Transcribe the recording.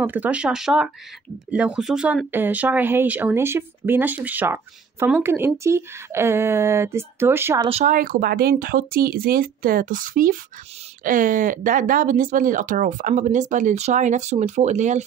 بتترش على الشعر، لو خصوصا شعر هايش أو ناشف بينشف الشعر، فممكن انتي ترشي على شعرك وبعدين تحطي زيت تصفيف. ده بالنسبة للاطراف. اما بالنسبة للشعر نفسه من فوق اللي هي.